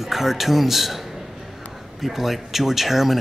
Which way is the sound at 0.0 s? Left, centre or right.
Centre.